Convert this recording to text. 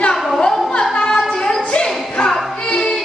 若无我担前试合伊。